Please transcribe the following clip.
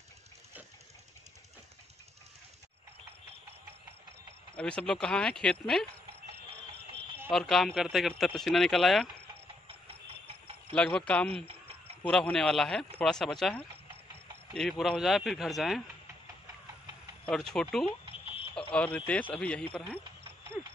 अभी सब लोग कहाँ हैं? खेत में, और काम करते करते पसीना निकल आया। लगभग काम पूरा होने वाला है, थोड़ा सा बचा है, ये भी पूरा हो जाए फिर घर जाएं। और छोटू और रितेश अभी यहीं पर हैं।